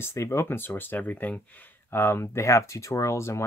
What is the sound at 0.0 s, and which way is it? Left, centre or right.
Speech, left.